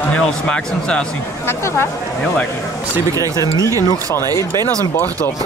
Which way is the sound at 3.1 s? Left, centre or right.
Right.